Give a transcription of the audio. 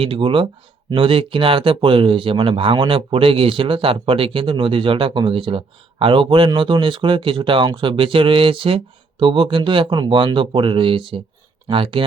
ইটগুলো নদীর কিনারাতে পড়ে রয়েছে, মানে ভাঙনে পড়ে গিয়েছিল, তারপরে কিন্তু নদীর জলটা কমে গিয়েছিল। আর ওপরে নতুন স্কুলের কিছুটা অংশ বেঁচে রয়েছে, তবুও কিন্তু এখন বন্ধ পড়ে রয়েছে। আর।